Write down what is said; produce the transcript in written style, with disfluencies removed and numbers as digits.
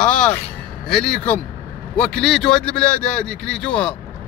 عار عليكم، وكليتوا هاد البلاد هادي، كليتوها.